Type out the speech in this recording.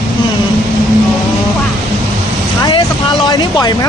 อืม ดีกว่า ใช้สะพานลอยนี้บ่อยไหม